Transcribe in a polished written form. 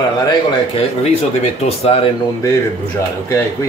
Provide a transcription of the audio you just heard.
Allora, la regola è che il riso deve tostare, non deve bruciare, ok?